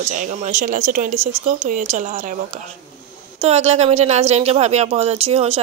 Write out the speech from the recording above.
जाएगा माशाल्लाह से 26 को, तो ये चला रहा है वॉकर। तो अगला कमेंट है नाज़रीन के, भाभी आप बहुत अच्छी हो।